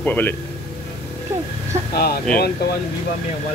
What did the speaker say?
Buat balik. Ah, kawan-kawan Viva.